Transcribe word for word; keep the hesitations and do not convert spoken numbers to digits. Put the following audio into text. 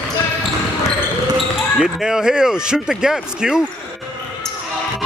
Get downhill. Shoot the gaps, Q.